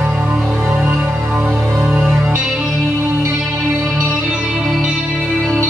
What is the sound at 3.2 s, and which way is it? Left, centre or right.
Music, centre.